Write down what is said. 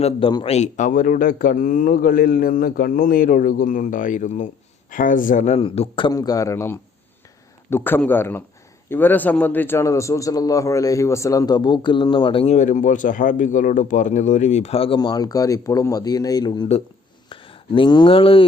ദംഇ, അവരുടെ കണ്ണുകളിൽ നിന്ന് കണ്ണുനീരൊഴുകുന്നുണ്ടായിരുന്നു. ഹസനൻ, ദുഃഖം കാരണം, ദുഃഖം കാരണം. ഇവരെ സംബന്ധിച്ചാണ് റസൂൽ സല്ലല്ലാഹു അലൈഹി വസല്ലം തബൂക്കിൽ നിന്ന് മടങ്ങി വരുമ്പോൾ സഹാബികളോട് പറഞ്ഞത്, ഒരു വിഭാഗം ആൾക്കാർ ഇപ്പോഴും മദീനയിലുണ്ട്, നിങ്ങൾ